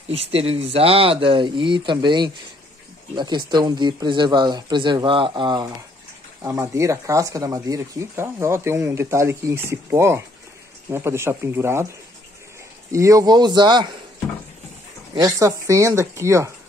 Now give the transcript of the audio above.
Esterilizada e também a questão de preservar a madeira, a casca da madeira aqui, tá? Ó, tem um detalhe aqui em cipó, né, para deixar pendurado. E eu vou usar essa fenda aqui, ó.